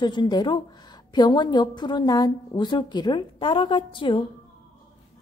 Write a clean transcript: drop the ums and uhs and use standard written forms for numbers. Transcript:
준 대로 병원 옆으로 난 오솔길을 따라갔지요.